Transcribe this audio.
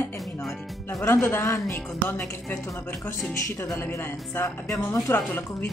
E minori. Lavorando da anni con donne che effettuano percorsi di uscita dalla violenza, abbiamo maturato la convinzione